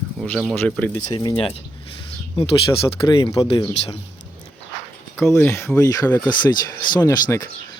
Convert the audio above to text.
Вже, може, і прийдеться і міняти. Ну, то зараз відкриємо, подивимося. Коли виїхав я косить соняшник,